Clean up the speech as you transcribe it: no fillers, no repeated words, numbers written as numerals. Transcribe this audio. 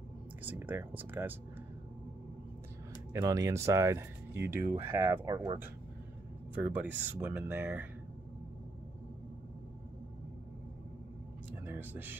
You can see me there. What's up, guys? And on the inside, you do have artwork for everybody swimming there. And there's the